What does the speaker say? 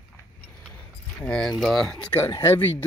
And it's got heavy